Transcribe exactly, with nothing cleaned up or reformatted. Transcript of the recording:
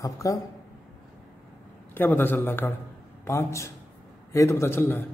आपका क्या पता चल रहा है कार्ड पाँच, यही तो पता चल रहा है।